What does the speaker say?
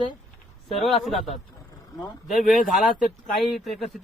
सरळ असे जातात. जर वेळ झाला तर काही ट्रेकर्स.